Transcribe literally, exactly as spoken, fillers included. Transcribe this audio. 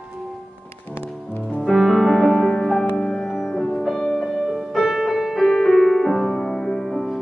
(no speech)